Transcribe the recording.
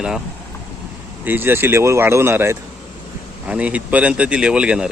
ना, ही जी अशी लेवल वाढवणार आहेत आणि इथपर्यंत ती लेवल घेणार.